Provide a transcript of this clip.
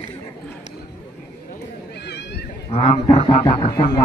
Tertanda.